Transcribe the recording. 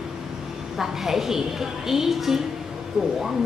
Và thể hiện cái ý chí của.